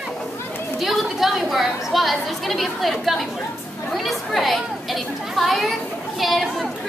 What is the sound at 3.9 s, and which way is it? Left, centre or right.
Chatter, centre.